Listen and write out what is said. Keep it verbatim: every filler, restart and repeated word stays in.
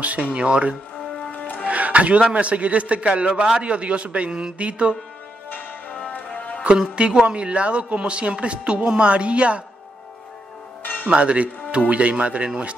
Señor. Ayúdame a seguir este calvario, Dios bendito. Contigo a mi lado, como siempre estuvo María, Madre tuya y Madre nuestra.